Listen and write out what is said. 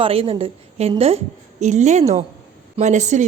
പറയുന്നുണ്ട്. എന്ത് ഇല്ലേന്നോ? മനസ്സിൽ.